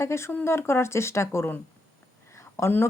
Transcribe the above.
সুন্দর করার চেষ্টা করুন। অন্য।